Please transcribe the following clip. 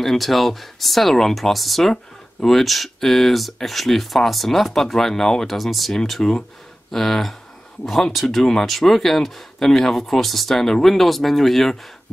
Intel Celeron processor, which is actually fast enough, but right now it doesn't seem to want to do much work. And then we have, of course, the standard Windows menu here.